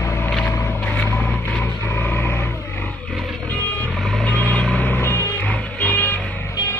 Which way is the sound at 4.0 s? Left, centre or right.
Centre.